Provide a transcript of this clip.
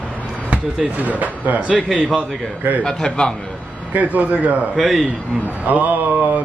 就这一次的，对，所以可以泡这个，可以。啊，太棒了，可以做这个，可以，嗯，然后。